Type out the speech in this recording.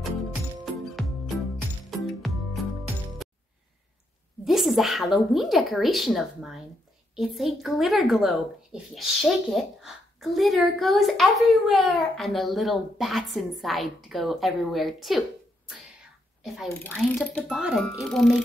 This is a Halloween decoration of mine. It's a glitter globe. If you shake it, glitter goes everywhere, and the little bats inside go everywhere too. If I wind up the bottom, it will make